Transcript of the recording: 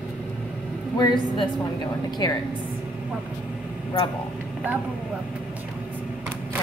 Where's this one going? The carrots? Rubble. Rubble. Rubble, rubble.